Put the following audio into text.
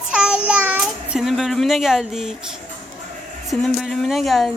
Senin bölümüne geldik. Senin bölümüne geldik.